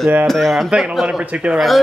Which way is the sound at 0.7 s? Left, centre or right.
Centre.